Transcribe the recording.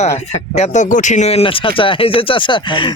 এত কঠিন হইেন না চাচা, এই যে চাচা।